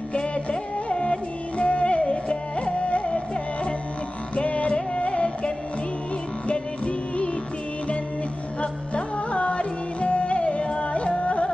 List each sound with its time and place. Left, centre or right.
0.1 s music: left
4.4 s music: left
8.5 s music: left